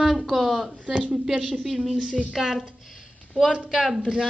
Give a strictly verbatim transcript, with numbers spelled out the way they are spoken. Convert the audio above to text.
Siemanko, to jest mój pierwszy filmik z kart World Cup.